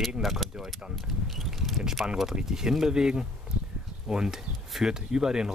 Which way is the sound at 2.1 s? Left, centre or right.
Centre.